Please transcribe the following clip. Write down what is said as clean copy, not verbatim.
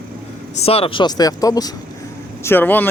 46-й автобус. Червоний.